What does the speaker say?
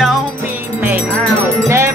Don't mean maybe. Never.